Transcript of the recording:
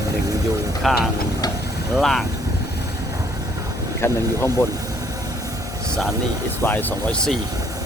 หนึ่งอยู่ข้าง ล่าง อีกคันหนึ่งอยู่ข้างบน สถานี SY 204